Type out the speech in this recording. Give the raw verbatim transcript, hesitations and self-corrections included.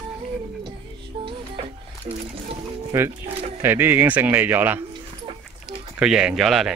佢提啲已經勝利咗啦，佢贏咗啦，提。